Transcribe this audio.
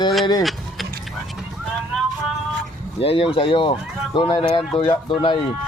Yan yung sa'yo. Tunay na yan, tunay.